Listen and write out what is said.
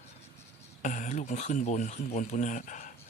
ลูกมันขึ้นบนขึ้นบนปุ๊บนะฮะ